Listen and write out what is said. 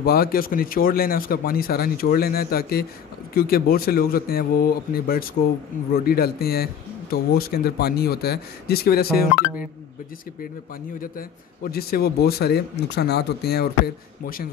दबा के उसको निचोड़ लेना है, उसका पानी सारा निचोड़ लेना है, ताकि क्योंकि बहुत से लोग होते हैं वो अपने बर्ड्स को रोटी डालते हैं तो वो उसके अंदर पानी होता है, जिसकी वजह से उनके पेट, जिसके पेट में पानी हो जाता है और जिससे वो बहुत सारे नुकसानात होते हैं और फिर मोशन।